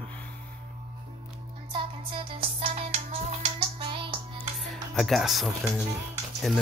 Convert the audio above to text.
I got something in the